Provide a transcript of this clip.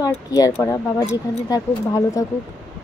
আর কি আর করা, বাবা যেখানে থাকুক ভালো থাকুক।